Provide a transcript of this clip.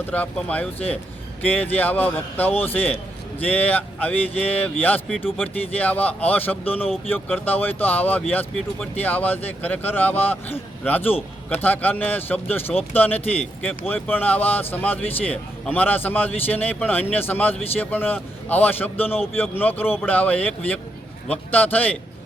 પત્ર આપવામાં આવ્યું છે કે જે આવા વક્તાઓ છે, જે આવી જે વ્યાસપીઠ ઉપરથી જે આવા અશબ્દોનો ઉપયોગ કરતા હોય, તો આવા વ્યાસપીઠ ઉપરથી આવા જે ખરેખર આવા રાજુ કથાકારને શબ્દ શોભતા નથી કે કોઈ પણ આવા સમાજ વિશે, અમારા સમાજ વિશે નહીં પણ અન્ય સમાજ વિશે પણ આવા શબ્દોનો ઉપયોગ ન કરવો પડે. આવા એક વક્તા થઈ.